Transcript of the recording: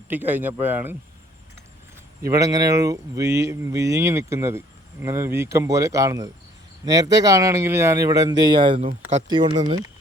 വെട്ടിക്കഴിഞ്ഞപ്പോഴാണ് ഇവിടെ ഇങ്ങനെ ഒരു വീങ്ങി നിൽക്കുന്നത്, ഇങ്ങനെ വീക്കം പോലെ കാണുന്നത്. നേരത്തെ കാണുകയാണെങ്കിൽ ഞാൻ ഇവിടെ എന്ത് ചെയ്യാമായിരുന്നു, കത്തി കൊണ്ടൊന്ന്.